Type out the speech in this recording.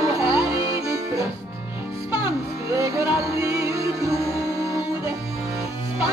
Här i mitt bröst. Spanskt, det går aldrig ur blodet.